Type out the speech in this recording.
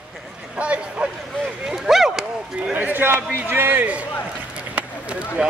Nice fucking move, B. Woo! Nice job, BJ. Good job.